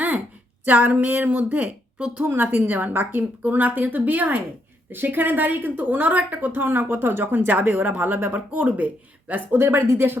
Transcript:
হ্যাঁ, চার মেয়ের মধ্যে প্রথম নাতিন জামান, বাকি কোনো নাতিনের তো বিয়ে হয়নি। সেখানে দাঁড়িয়ে কিন্তু ওনারও একটা কোথাও না কোথাও যখন যাবে ওরা ভালো ব্যাপার করবে, ব্যাস ওদের বাড়ি দিদির সাথে।